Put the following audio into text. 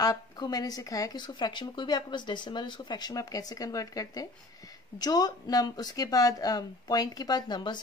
आपको मैंने सिखाया कि उसको फ्रैक्शन में, कोई भी आपके पास डेसिमल, उसको फ्रैक्शन में आप कैसे कन्वर्ट करते हैं। जो उसके बाद पॉइंट के बाद नंबर्स।